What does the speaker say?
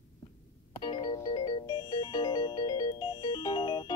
(no speech)